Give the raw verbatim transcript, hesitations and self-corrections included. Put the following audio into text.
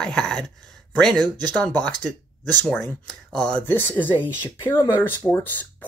I had, brand new, just unboxed it this morning. Uh, this is a Shapiro Motorsports.